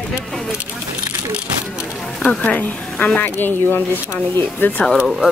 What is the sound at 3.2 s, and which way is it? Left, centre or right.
Speech, left.